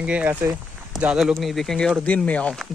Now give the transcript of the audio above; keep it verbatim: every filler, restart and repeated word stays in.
ऐसे ज़्यादा लोग नहीं दिखेंगे, और दिन में आओ।